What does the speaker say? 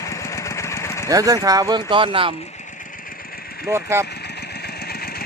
เดี๋ยวจังถาเบิ่งตอนน้ำลดครับ